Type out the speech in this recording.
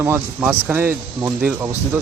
মাঝখানে মন্দির অবস্থিত।